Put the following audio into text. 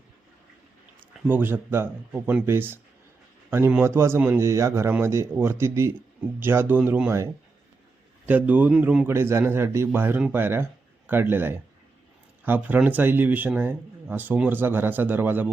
बघू शकता open space. आणि महत्त्वाचं म्हणजे या घरामध्ये वरती ज्या दोन रूम आहे, त्या दोन रूमकडे जाण्यासाठी बाहेरून पायऱ्या काढलेल्या आहे. हा फ्रंटचा इलिव्हेशन आहे. हा समोरचा घराचा दरवाजा.